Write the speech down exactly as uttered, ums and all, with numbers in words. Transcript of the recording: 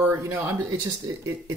You know, I'm, it's just, it, it,